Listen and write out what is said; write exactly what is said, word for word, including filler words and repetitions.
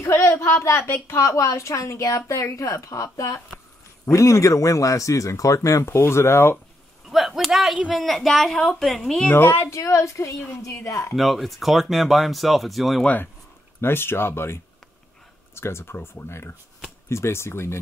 You could have popped that big pot while I was trying to get up there. You could have popped that. We didn't even get a win last season. Clark Man pulls it out. But without even Dad helping. Me and Nope. Dad duos couldn't even do that. No, it's Clark Man by himself. It's the only way. Nice job, buddy. This guy's a pro Fortniter. He's basically Ninja.